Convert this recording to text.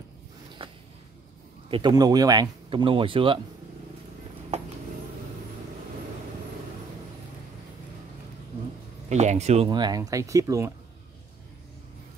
Cây trung nu nha các bạn, trung nu hồi xưa. Cái vàng xương các bạn thấy khiếp luôn á.